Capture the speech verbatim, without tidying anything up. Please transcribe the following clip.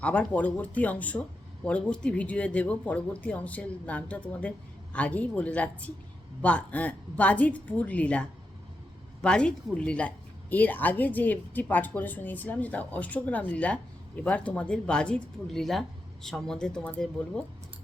আবার পরবর্তী অংশ পরবর্তী ভিডিও দেব। পরবর্তী অংশের নামটা তোমাদের আগেই বলে রাখছি, বা বাজিতপুর লীলা। বাজিতপুর লীলা। এর আগে যে একটি পাঠ করে শুনিয়েছিলাম যেটা অষ্টগ্রাম লীলা, এবার তোমাদের বাজিতপুর লীলা সম্বন্ধে তোমাদের বলবো।